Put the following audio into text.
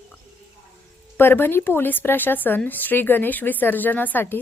Parbhani police प्रशासन श्री गणेश विसर्जनासाठी.